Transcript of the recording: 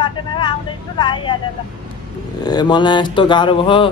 ए मलाई यस्तो गाह्रो भयो।